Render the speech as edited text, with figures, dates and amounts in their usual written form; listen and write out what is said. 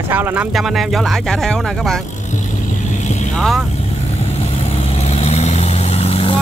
Sau là 500 anh em vỏ lãi chạy theo nè các bạn. Đó.